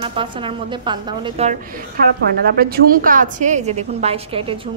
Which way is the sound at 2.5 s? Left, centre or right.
Right.